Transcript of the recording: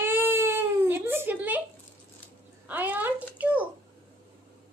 Give me, give me. I want to.